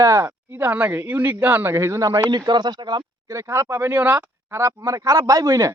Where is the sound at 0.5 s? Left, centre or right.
Right.